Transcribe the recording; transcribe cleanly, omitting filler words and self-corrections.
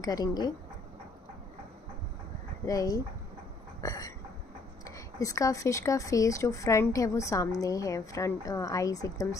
करेंगे, राइट। इसका फ़िश का फेस जो फ्रंट है वो सामने है, फ्रंट आईज एकदम।